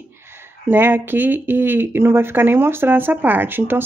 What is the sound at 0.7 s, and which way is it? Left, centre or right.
Speech, right.